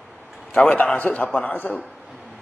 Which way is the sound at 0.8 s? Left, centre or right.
Left.